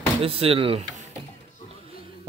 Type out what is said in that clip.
Es el.